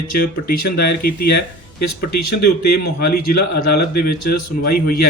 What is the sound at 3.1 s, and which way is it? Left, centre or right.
Speech, left.